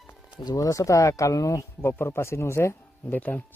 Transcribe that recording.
જુઓ દોસ્તો, તો આ કાલનું બપોર પછીનું છે બે ત્રણ.